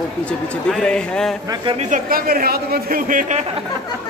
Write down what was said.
पीछे पीछे दिख रहे हैं। मैं कर नहीं सकता, मेरे हाथ बंधे हुए हैं।